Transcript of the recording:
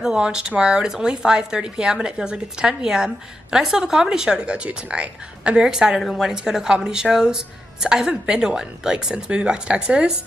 The launch tomorrow. It is only 5:30 p.m. and it feels like it's 10 p.m. And I still have a comedy show to go to tonight. I'm very excited. I've been wanting to go to comedy shows. So I haven't been to one like since moving back to Texas.